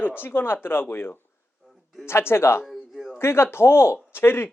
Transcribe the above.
찍어놨더라고요. 자체가. 그러니까 더 죄를.